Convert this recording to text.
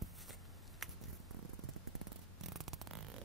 (no speech)